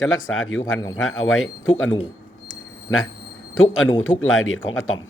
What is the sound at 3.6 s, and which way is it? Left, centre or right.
Speech, left.